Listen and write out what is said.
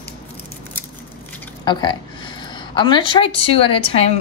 Okay. I'm gonna try two at a time.